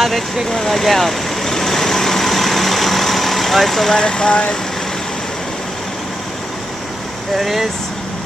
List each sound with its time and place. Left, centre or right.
0.5 s vehicle: centre
3.9 s speech: centre
7.3 s speech: centre